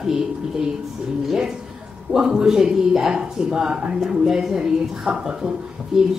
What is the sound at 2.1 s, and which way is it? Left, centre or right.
Speech, centre.